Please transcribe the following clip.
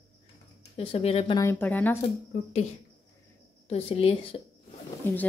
फिर सवेरे बनानी पड़ा ना सब रोटी, तो इसलिए।